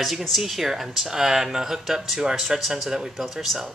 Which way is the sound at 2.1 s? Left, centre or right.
Right.